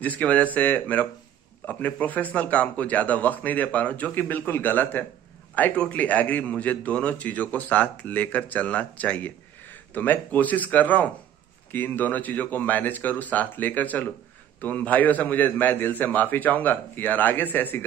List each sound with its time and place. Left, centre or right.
0.0 s a man's voice: centre